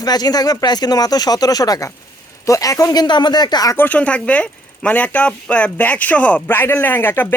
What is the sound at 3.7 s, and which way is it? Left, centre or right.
Speech, left.